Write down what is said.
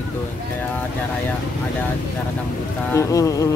Gitu, kayak acara ya, ada acara dangdutan.